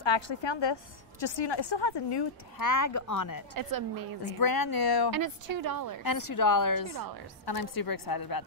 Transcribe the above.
I actually found this. Just so you know, it still has a new tag on it. It's amazing. It's brand new. And it's $2. And it's $2. $2. And I'm super excited about